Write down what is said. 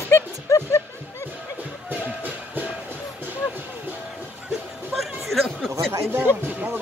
O, kakain daw. Tawag.